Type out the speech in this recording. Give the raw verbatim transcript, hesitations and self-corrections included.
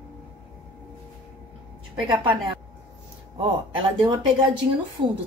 Deixa eu pegar a panela. Ó, ela deu uma pegadinha no fundo.